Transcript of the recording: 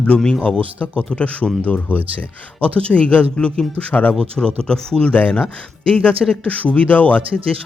Blooming অবস্থা কতটা সুন্দর হয়েছে। অথচ এই গাছগুলো কিন্তু সারা বছর অতটা ফুল দেয় না। এই গাছের একটা সুবিধাও আছে যে।